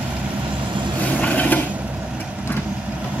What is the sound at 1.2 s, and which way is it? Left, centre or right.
Vehicle, left.